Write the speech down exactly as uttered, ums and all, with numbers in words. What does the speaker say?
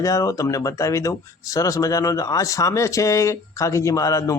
નજારો તમને બતાવી દઉં, સરસ મજાનો. આ સામે છે ખાખીજી મહારાજનું.